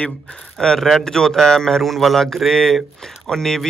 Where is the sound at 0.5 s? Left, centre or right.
Centre.